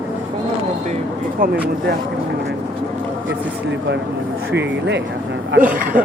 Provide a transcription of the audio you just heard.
কমের মধ্যে। কমের মধ্যে আপনি মনে করেন এসি স্লিপার শুয়ে গেলে আপনার 1800 টাকা।